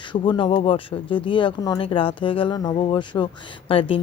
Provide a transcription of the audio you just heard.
শুভ নববর্ষ। যদিও এখন অনেক রাত হয়ে গেল, নববর্ষ মানে দিন।